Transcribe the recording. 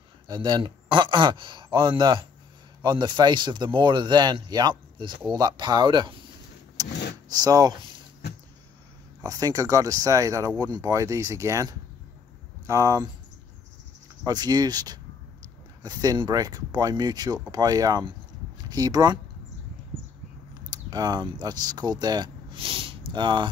And then on the face of the mortar then, yep, there's all that powder. So I think I got to say that I wouldn't buy these again. I've used a thin brick by Hebron. That's called their